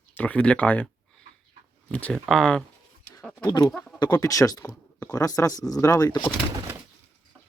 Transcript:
Трохи відлякає. Оце. А пудру тако під шерстку. Тако раз, раз задрали і тако.